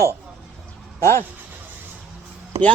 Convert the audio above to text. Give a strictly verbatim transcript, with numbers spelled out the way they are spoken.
ฮะ